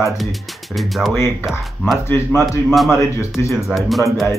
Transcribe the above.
Ati ridza wega. Maradio stations aimurambi.